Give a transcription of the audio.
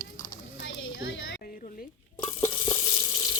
ಈರುಳ್ಳಿ.